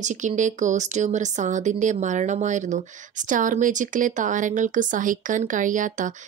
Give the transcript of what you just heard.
മാജിക്കിന്റെ costumer സാദിന്റെ മരണമായിരുന്നു star മാജിക്കിലെ താരങ്ങൾക്ക് സഹിക്കാൻ കഴിയാത്ത.